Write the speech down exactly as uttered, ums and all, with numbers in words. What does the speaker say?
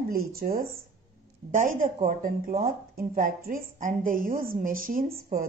Bleachers dye the cotton cloth in factories and they use machines for.